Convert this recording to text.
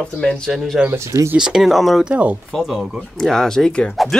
De mensen en nu zijn we met z'n drietjes in een ander hotel. Valt wel ook hoor. Ja, zeker.